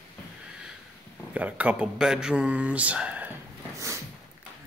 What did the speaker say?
Got a couple bedrooms.